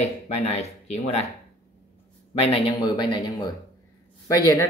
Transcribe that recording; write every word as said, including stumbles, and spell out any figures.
Bên này chuyển qua đây. Bên này nhân mười, bên này nhân mười. Bây giờ nó.